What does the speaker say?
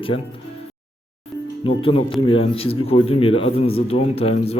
Nokta nokta, yani çizgi koyduğum yere adınızı, doğum tarihinizi ve